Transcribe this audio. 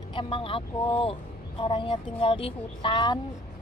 Emang aku orangnya tinggal di hutan.